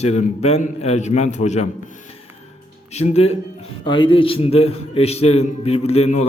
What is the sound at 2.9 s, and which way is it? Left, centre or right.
A man's voice, left.